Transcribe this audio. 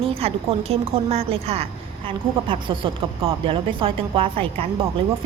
นี่ค่ะทุกคนเข้มข้นมากเลยค่ะทานคู่กับผักสดๆกรอบๆเดี๋ยวเราไปซอยแตงกวาใส่กันบอกเลยว่า